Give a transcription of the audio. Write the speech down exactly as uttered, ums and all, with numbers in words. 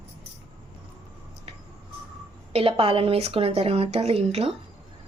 ఇలా పాలను వేసుకున్న తర్వాత దీంట్లో.